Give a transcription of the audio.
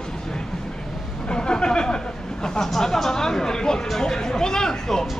頭編んでる。ここなんですよ。